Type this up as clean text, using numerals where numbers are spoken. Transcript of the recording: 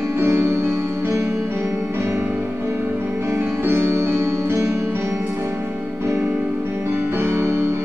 (no speech)